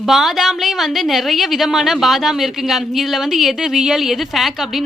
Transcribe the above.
பாதாம்லேயும் வந்து நிறைய விதமான பாதாம் இருக்குங்க. இதுல வந்து எது ரியல் எது ஃபேக் அப்படின்னு.